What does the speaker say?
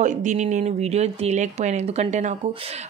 దీన్ని నేను వీడియో తీయలేకపోయాను, ఎందుకంటే నాకు